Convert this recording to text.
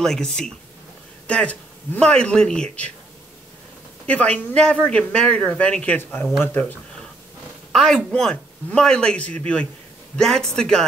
Legacy. That's my lineage. If I never get married or have any kids, I want those. I want my legacy to be like, that's the guy.